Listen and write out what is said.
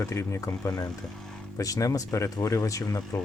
Потрібні компоненти. Почнемо з перетворювачів напруги.